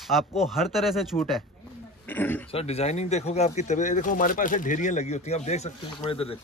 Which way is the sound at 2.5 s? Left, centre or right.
Centre.